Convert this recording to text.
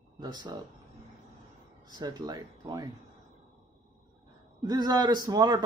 The sub satellite point. These are smaller.